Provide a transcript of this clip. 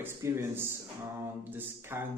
Experience this kind.